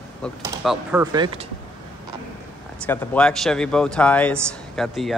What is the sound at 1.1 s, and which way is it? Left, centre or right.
Speech, centre.